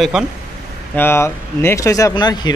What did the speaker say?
এইখন। নেক্সট হৈছে আপোনাৰ হিৰ'।